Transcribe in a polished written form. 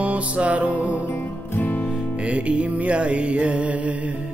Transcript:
Saro e imya ye.